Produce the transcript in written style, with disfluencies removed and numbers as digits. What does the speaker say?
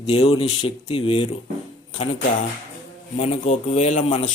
దేవుని శక్తి వేరు. కనుక మనకు ఒకవేళ మన